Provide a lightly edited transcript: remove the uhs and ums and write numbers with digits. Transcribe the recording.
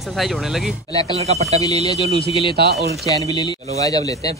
Exercise होने लगी। Black colour का पट्टा भी ले लिया जो लूसी के लिए था, और चैन भी ले ली। चलो गाइस अब लेते हैं।